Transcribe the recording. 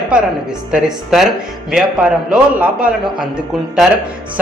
వ్యాపారాన్ని విస్తరిస్తారు. వ్యాపారంలో లాభాలను అందుకుంటారు.